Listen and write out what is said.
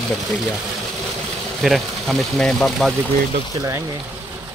भर देगी। फिर हम इसमें बाबा जी की डुबकी लगाएंगे।